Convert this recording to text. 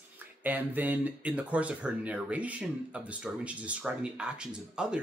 And then in the course of her narration of the story, when she's describing the actions of others,